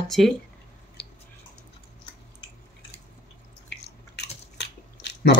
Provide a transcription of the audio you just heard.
Tea. No.